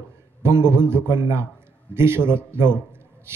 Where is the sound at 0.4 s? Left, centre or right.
Right.